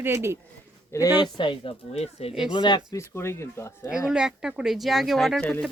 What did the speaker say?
Ready. এটা S size আপু, S size. এগুলো এক পিস করেই কিন্তু আছে, হ্যাঁ? এগুলো একটা করে, যে আগে অর্ডার করতে।